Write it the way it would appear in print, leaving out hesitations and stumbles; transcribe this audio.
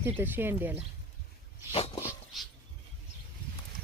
तिथं शेंड्याला.